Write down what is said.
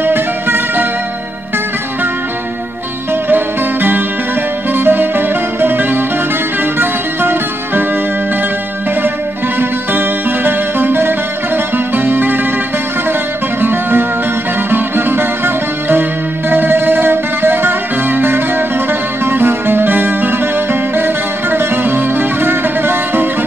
(no speech)